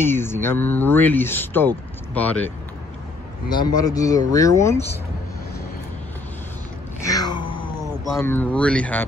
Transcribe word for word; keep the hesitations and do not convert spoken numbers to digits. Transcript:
Amazing. I'm really stoked about it. Now I'm about to do the rear ones. Yo, I'm really happy.